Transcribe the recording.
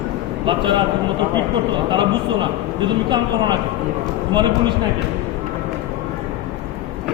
বাচ্চারা ঠিক মতো ট্রিট করতো না, তারা বুঝতো না যে তুমি কাম করো না কেন, তোমার পুলিশ নাই কেন।